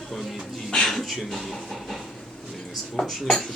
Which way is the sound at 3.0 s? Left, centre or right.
Centre.